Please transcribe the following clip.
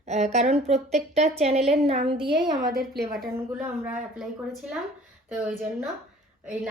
কারণ প্রত্যেকটা চ্যানেলের নাম দিয়েই আমাদের প্লে বাটনগুলো আমরা অ্যাপ্লাই করেছিলাম, তো ওই জন্য এই।